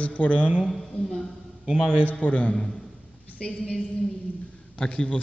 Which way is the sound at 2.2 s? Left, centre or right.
Left.